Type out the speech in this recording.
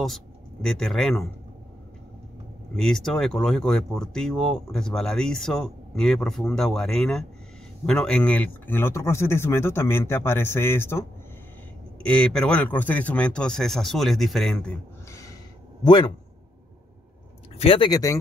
De terreno. Listo, ecológico, deportivo, resbaladizo, nieve profunda o arena. Bueno, en el otro clúster de instrumentos también te aparece esto. Pero bueno, el clúster de instrumentos es azul, es diferente. Bueno, fíjate que tengo